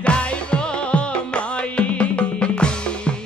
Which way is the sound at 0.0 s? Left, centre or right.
Left.